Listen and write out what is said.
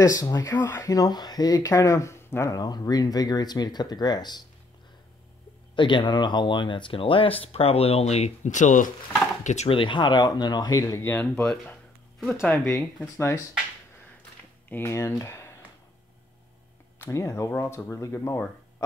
This, I'm like, oh, you know, it kind of, I don't know, reinvigorates me to cut the grass. Again, I don't know how long that's going to last. Probably only until it gets really hot out and then I'll hate it again. But for the time being, it's nice. And yeah, overall, it's a really good mower.